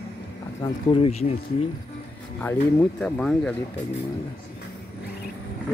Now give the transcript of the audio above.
Matando corujinha aqui. Ali muita manga ali, pé de manga.